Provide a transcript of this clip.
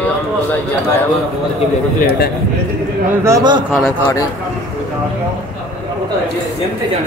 ये मेरी प्लेट है, खाना खा रहे हैं।